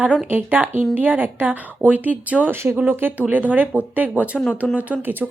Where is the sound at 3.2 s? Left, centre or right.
Right.